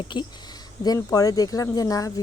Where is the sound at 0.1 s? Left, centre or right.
Centre.